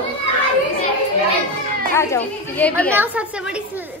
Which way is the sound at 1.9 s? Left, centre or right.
Centre.